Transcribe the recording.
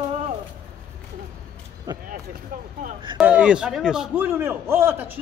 É isso, Cadê meu bagulho, meu? Ô, tá.